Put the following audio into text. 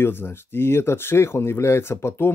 Значит. И этот шейх, он является потомком.